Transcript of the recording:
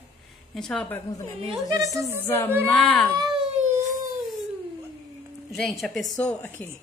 Gente, olha a bagunça da minha mesa. Jesus amado. Gente, a pessoa aqui.